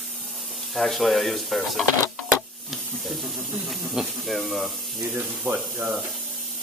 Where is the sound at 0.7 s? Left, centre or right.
Centre.